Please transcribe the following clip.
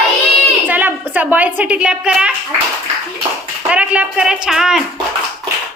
चला, बॉईजसाठी क्लॅप करा, करा क्लॅप करा. छान.